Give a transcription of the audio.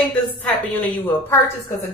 Think this type of unit you will purchase, because